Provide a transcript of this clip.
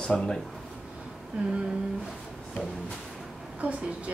Sunlight. Sun. Cause it's just.